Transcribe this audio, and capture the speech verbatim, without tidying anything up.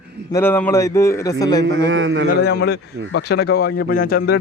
ഇന്നലെ നമ്മളെ ഇത് രസമല്ലായിരുന്നു. ഇന്നലെ നമ്മൾ ഭക്ഷണമൊക്കെ വാങ്ങിയപ്പോൾ ഞാൻ ചന്ദ്ര.